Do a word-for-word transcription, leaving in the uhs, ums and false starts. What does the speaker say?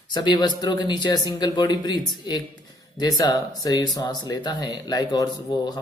सभी वस्त्रों के नीचे single body breathes, एक जैसा शरीर श्वास लेता है। लाइक और वो।